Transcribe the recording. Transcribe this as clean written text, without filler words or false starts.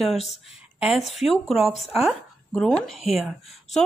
As few crops are grown here. So